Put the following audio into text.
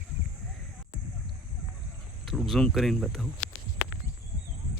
થોડુંક ઝૂમ કરીને બતાવું.